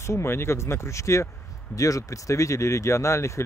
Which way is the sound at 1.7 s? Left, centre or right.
Left.